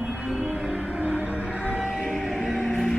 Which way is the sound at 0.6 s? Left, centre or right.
Right.